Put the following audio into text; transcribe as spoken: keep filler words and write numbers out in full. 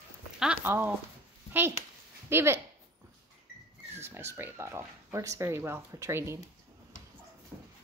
Uh-oh. Hey, leave it. This is my spray bottle. Works very well for training.